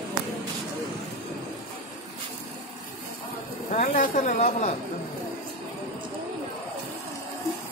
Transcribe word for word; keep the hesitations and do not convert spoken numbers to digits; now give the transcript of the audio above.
ఫ్యాన్లు వేస్తారులే లోపల.